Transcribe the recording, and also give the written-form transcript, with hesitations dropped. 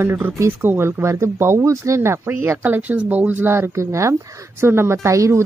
ருபீஸ்க்கு உங்களுக்கு வருது. பவுல்ஸ்லேயே நிறைய கலெக்ஷன்ஸ் பவுல்ஸ்லாம் இருக்குங்க. ஸோ நம்ம தயிர்.